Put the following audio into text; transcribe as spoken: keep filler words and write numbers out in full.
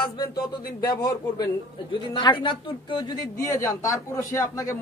বাঁচবেন ততদিন ব্যবহার করবেন। যদি নাতি নাতুরকেও যদি দিয়ে যান, তারপরও সে আপনাকে।